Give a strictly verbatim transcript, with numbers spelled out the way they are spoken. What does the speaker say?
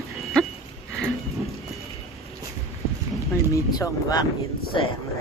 ไม่มีช่องว่างเห็นแสงเลย